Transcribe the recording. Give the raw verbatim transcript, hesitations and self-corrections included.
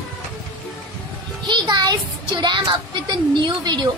Hey guys, today I'm up with a new video.